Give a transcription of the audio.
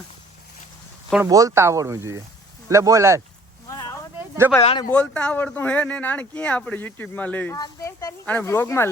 પણ બોલતા આવડવું જોઈએ. એટલે બોલ હાલ. જો ભાઈ, આને બોલતા આવડતું હે ને, આને ક્યાં આપણે યુટ્યુબમાં લેવી, આને બ્લોગમાં.